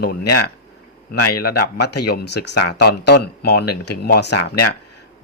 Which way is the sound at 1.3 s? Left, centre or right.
Left.